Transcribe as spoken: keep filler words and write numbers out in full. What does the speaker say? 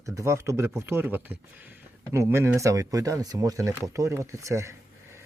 Два, хто буде повторювати, ну, ми не несемо відповідальності, можете не повторювати це.